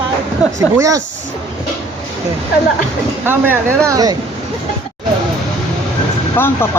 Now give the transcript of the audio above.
Sibuyas. Okay. Ala. Mamaya na. Okay. Pang.